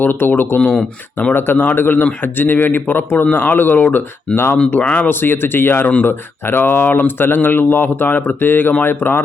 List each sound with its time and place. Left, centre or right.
0.0 s speech: left
4.8 s speech: left
5.0 s speech: left